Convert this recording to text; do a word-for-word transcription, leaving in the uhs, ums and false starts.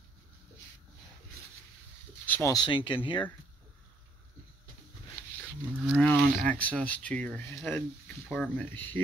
Small sink in here. Coming around, access to your head compartment here.